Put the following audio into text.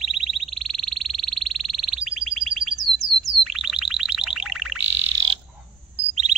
(no speech)